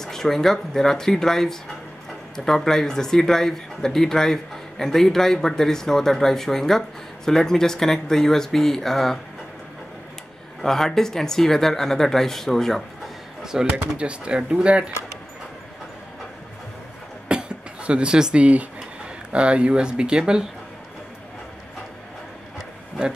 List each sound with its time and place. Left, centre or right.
0.0 s speech: centre
10.6 s speech: centre
13.4 s speech: centre
17.3 s a sound: centre
19.3 s speech: right
23.0 s speech: centre